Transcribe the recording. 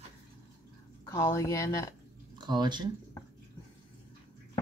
Collagen. Collagen.